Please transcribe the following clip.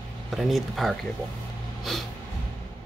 But I need the power cable.